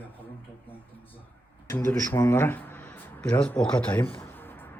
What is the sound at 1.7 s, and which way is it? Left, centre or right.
Speech, centre.